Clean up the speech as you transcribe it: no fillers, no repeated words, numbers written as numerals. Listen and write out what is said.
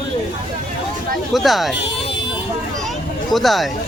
কোথায় কোথায়?